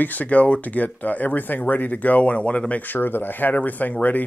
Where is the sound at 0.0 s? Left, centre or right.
Left.